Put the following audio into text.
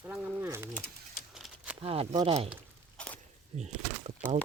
กำลังงามๆ นี่ พลาดบ่ได้ นี่กระเป๋า